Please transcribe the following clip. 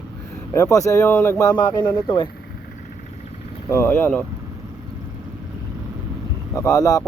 Ayan po, siya yung nagmamakina nito eh. Oh, ayan oh. Akala ko.